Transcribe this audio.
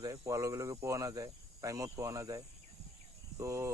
কোৱাৰ লগে লগে পোৱা নাযায়, টাইমত পোৱা নাযায়। তো।